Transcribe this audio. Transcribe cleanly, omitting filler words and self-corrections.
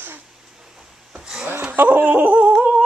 What? Oh.